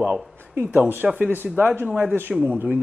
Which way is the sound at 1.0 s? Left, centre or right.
Centre.